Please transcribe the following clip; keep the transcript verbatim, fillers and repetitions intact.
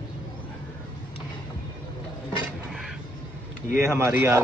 ये हमारी आ।